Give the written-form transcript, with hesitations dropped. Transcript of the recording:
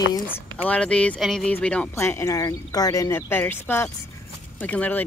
A lot of these, any of these we don't plant in our garden at better spots, we can literally